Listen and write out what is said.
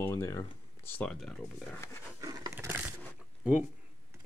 In there. Slide that over there. Whoop.